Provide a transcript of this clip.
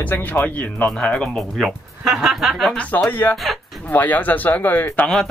精彩言論係一個侮辱。咁所以咧，唯有就想佢等一。